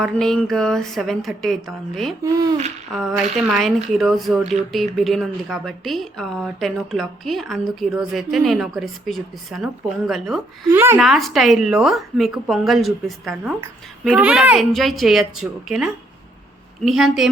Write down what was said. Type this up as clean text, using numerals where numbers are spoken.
Morning 7:30 అవుతుంది. అయితే మా ఆయనకి ఈరోజు డ్యూటీ బిర్యానీ ఉంది కాబట్టి 10 o'clockకి. అందుకు ఈరోజు అయితే నేను ఒక రెసిపీ చూపిస్తాను, పొంగల్. నా స్టైల్లో మీకు పొంగల్ చూపిస్తాను, మీరు కూడా అది ఎంజాయ్ చేయొచ్చు, ఓకేనా? నిహాంత్ ఏం